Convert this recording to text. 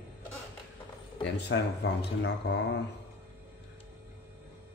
Để em xoay một vòng xem nó có.